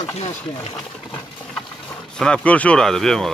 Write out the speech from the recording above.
Sinashgan. Sinab ko'rishaveradi bemalol.